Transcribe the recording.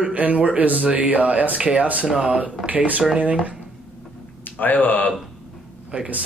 And where is the SKS in a case or anything? I have a Like a